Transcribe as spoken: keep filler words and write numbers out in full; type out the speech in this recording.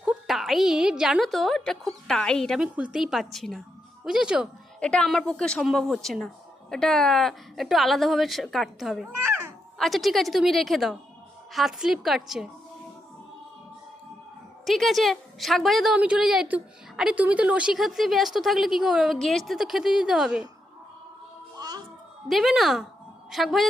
খুব টাইট জানো তো, এটা খুব টাইট, আমি খুলতেই পারছি না, বুঝেছো? এটা আমার পক্ষে সম্ভব হচ্ছে না, এটা একটু আলাদাভাবে কাটতে হবে। আচ্ছা ঠিক আছে, তুমি রেখে দাও, হাত স্লিপ কাটছে। ঠিক আছে, শাক ভাজা দাও, আমি চলে যাই। তু আরে তুমি তো লস্যি খাতে ব্যস্ত থাকলে কী করবে, গেস্টদের তো খেতে দিতে হবে। দেবে না শাক ভাজা?